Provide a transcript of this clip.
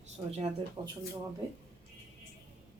So যাদের পছন্দ হবে।